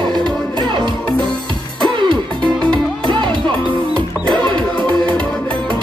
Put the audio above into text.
Yes.